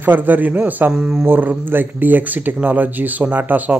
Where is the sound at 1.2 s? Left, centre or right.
Right.